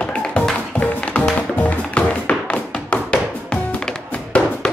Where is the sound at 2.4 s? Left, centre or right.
Left.